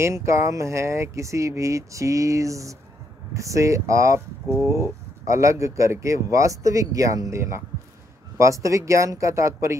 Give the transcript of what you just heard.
Main काम है किसी भी चीज़ से आपको अलग करके वास्तविक ज्ञान देना। वास्तविक ज्ञान का तात्पर्य।